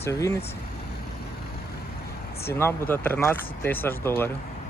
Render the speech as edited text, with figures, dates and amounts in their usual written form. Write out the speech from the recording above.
У Вінниці. Ціна буде 13 тисяч доларів.